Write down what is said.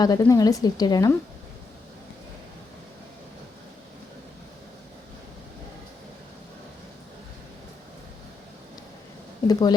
ഭാഗത്ത് നിങ്ങൾ സ്ലിറ്റ് ഇടണം. ഇതുപോലെ.